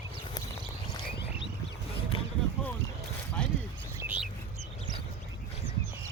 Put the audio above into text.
কোন জায়গার ফোন? বাইরে।